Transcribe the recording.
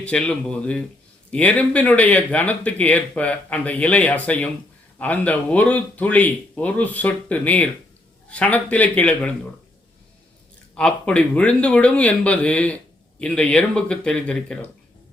செல்லும்போது எறும்பினுடைய கனத்துக்கு ஏற்ப அந்த இலை அசையும். அந்த ஒரு துளி, ஒரு சொட்டு நீர் க்ஷணத்திலே கீழே விழுந்துவிடும். அப்படி விழுந்துவிடும் என்பது இந்த எறும்புக்கு தெரிந்திருக்கிறது.